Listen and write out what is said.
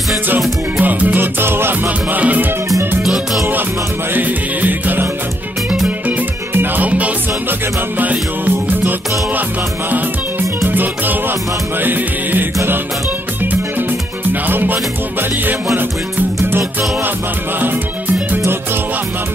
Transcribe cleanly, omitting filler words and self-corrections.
Sita ukubwa, mtoto wa mama, mtoto wa mama, Kalanga. Naomba usiondoke mama yo, mtoto wa mama, mtoto wa mama, Kalanga. Naomba nikubalie mwana kwetu, mtoto wa mama, mtoto wa mama.